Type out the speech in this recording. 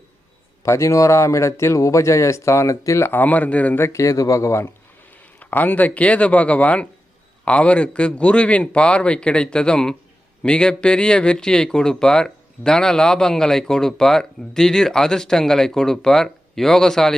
11ஆம் இடத்தில் உபஜயஸ்தானத்தில் அமர்ந்திருந்த கேது பகவான். அந்த கேது பகவான் அவருக்கு குருவின் பார்வை கிடைத்ததும் மிகப்பெரிய வெற்றியை கொடுப்பார், தன லாபங்களை கொடுப்பார், திடீர் அதிர்ஷ்டங்களை கொடுப்பார், யோகசாலி.